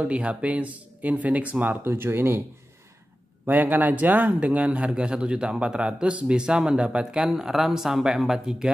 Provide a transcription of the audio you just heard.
Di HP Infinix Smart 7 ini. Bayangkan aja dengan harga 1.400.000 bisa mendapatkan RAM sampai 4 GB.